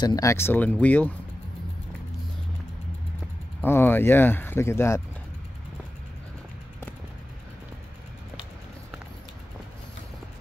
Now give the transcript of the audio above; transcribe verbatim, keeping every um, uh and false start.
An axle and wheel. Oh yeah, look at that.